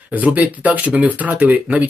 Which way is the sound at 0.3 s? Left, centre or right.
Right.